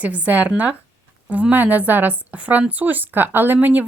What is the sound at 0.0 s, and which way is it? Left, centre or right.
A woman's voice, centre.